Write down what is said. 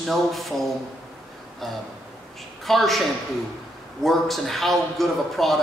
Snowfoam car shampoo works and how good of a product.